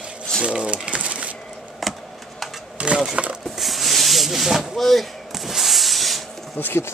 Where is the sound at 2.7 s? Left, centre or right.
Right.